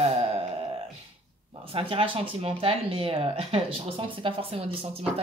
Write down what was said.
Bon, c'est un tirage sentimental, mais je ressens que c'est pas forcément du sentimental.